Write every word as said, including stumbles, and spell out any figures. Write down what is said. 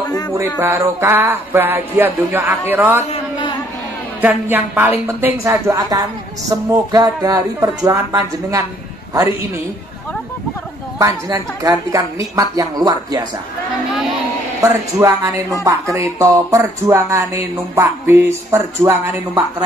Umure barokah, bahagia dunia akhirat. Dan yang paling penting saya doakan semoga dari perjuangan panjenengan hari ini panjenengan digantikan nikmat yang luar biasa. Perjuangannya numpak kereta, perjuangannya numpak bis, perjuangannya numpak.